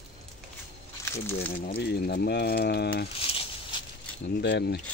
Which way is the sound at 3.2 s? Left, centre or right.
Left.